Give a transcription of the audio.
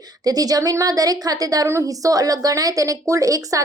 તેથી જમીનમાં દરેક ખાતેદારોનો હિસ્સો અલગ ગણાય, તેને કુલ એક સાથે.